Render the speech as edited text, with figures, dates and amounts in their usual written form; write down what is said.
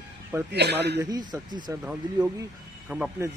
प्रति हमारी यही सच्ची श्रद्धांजलि होगी। हम अपने।